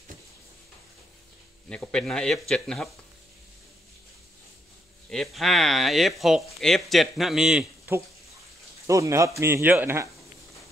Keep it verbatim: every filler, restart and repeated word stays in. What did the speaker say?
นี่ก็เป็นนะ เอฟ เจ็ด นะครับ เอฟ ห้า เอฟ หก เอฟ เจ็ด นะมีทุกรุ่นนะครับ มีเยอะนะฮะ